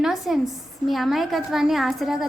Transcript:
Innocence, మీ అమాయకత్వాన్ని ఆసరాగా.